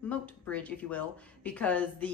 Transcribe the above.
Moat bridge, if you will, because the